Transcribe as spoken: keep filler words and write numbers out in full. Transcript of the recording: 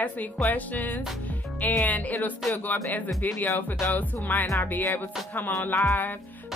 Ask me questions, and it'll still go up as a video for those who might not be able to come on live.